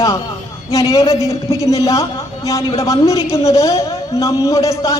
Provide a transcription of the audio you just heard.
ഞാൻ ഏറെ ദീർഘിപ്പിക്കുന്നില്ല. ഞാൻ ഇവിടെ വന്നിരിക്കുന്നത് നമ്മുടെ സ്ഥാനം.